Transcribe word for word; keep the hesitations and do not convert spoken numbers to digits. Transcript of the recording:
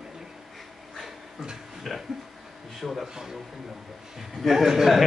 Yeah. You sure that's not your PIN number?